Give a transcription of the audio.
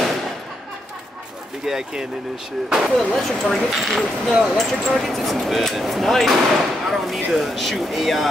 Big ass cannon and shit. For the electric targets, it's good. It's nice. I don't need to shoot AI.